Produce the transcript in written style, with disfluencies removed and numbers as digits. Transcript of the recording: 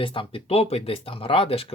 Десь там підтопить, десь там гради.